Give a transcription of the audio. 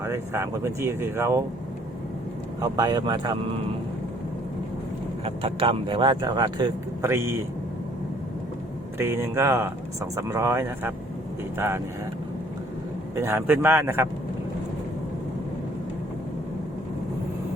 ได้ถามคนพื้นที่คือเขา เอาใบมาทำ หัตถกรรม แต่ว่าหลักคือปรี ปรีหนึ่งก็200-300นะครับปรีตาลเนี่ยฮะ เป็นอาหารพื้นบ้านนะครับ